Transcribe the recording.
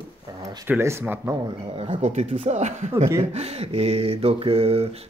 Alors, je te laisse maintenant raconter tout ça. Ok. Et donc,